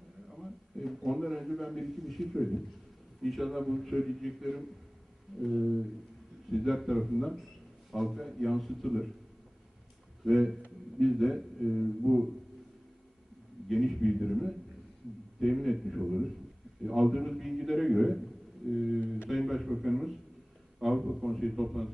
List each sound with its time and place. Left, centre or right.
0.3 s a sound: centre
3.2 s a man's voice: centre
10.2 s a man's voice: centre
13.7 s a man's voice: centre